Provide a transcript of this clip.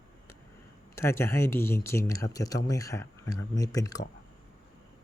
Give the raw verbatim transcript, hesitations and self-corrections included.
ถ้าจะให้ดีจริงๆนะครับ จะต้องไม่ขาดนะครับ ไม่เป็นเกาะ